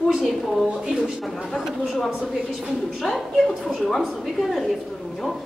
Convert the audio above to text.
Później po iluś tam latach odłożyłam sobie jakieś fundusze i otworzyłam sobie galerię w Toruniu.